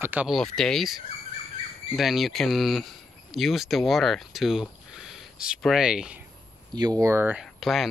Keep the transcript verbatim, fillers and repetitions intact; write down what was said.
A couple of days, then you can use the water to spray your plant.